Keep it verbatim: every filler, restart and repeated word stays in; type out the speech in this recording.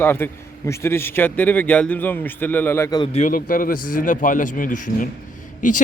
Artık müşteri şikayetleri ve geldiğim zaman müşterilerle alakalı diyalogları da sizinle paylaşmayı düşünüyorum.